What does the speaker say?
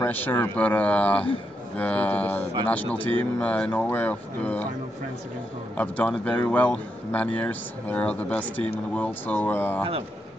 Pressure, but the national team in Norway have done it very well many years. They are the best team in the world, so.